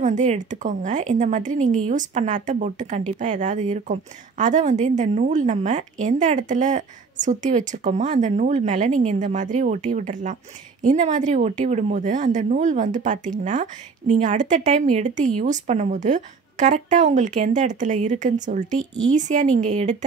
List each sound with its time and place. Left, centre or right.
0.0 s speech: right